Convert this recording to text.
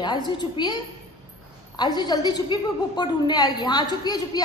आइजू छुपिए, आइजू जल्दी छुपिए, फिर फुप्पो ढूंढने आएगी। हाँ छुपिए छुपिए।